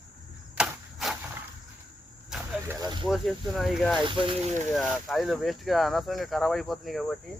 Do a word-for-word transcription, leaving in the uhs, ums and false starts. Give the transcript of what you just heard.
ఎలా కోసేస్తున్నా ఇక అయిపోయింది. కాయలు వేస్ట్గా అనవసరంగా ఖరాబ్ అయిపోతున్నాయి కాబట్టి.